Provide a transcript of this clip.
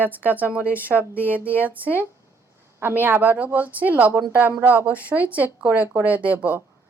কাঁচামরিচ সব দিয়ে দিয়েছি। আমি আবারও বলছি, লবণটা আমরা অবশ্যই চেক করে করে দেব।